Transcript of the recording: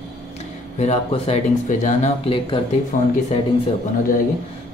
फिर आपको सेटिंग्स पे जाना और क्लिक करते ही फ़ोन की सेटिंग्स ओपन हो जाएगी।